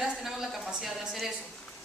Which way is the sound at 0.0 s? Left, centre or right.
Centre.